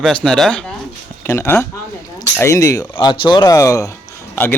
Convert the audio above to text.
వేస్తున్నారా? ఓకేనా? అయింది. ఆ చోర. ఆ.